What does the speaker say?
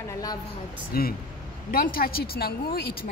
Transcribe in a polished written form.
Na love heart. Don't touch it na nguvu, it.